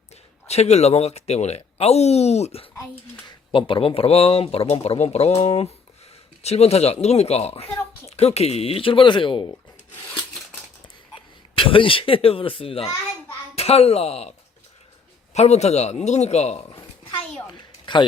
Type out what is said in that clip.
책을 넘어갔기 때문에 아웃. 아이. 빰빠라밤 빠라밤 빠라밤 빠라밤 빠라밤. 7번 타자 누굽니까? 그렇게. 그렇게 출발하세요. 변신해버렸습니다. 아, 나 탈락. 8번 타자 누굽니까? 카이온. 카이.